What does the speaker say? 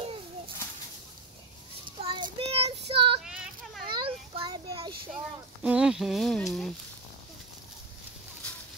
Spider-Man shark. Spider-Man shark. Mm-hmm.